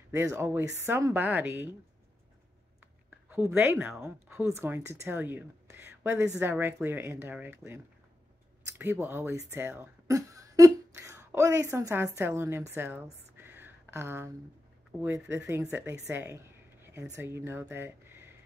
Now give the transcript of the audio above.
There's always somebody who they know who's going to tell you, whether it's directly or indirectly. People always tell. Or they sometimes tell on themselves with the things that they say. And so you know that.